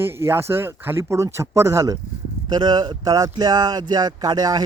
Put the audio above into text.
हे असं खाली पडून छप्पर झालं तर तळातल्या ज्या काड्या आहेत.